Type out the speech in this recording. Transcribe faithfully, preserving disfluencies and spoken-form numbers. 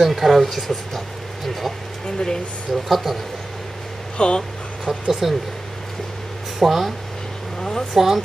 然空打ちさせた。エンド。エンドです。では勝ったね、これ。はカット宣言。ファンファン。